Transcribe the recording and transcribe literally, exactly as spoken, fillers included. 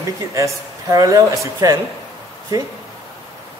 Make it as parallel as you can, okay?